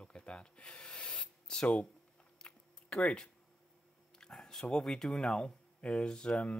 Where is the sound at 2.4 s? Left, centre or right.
Centre.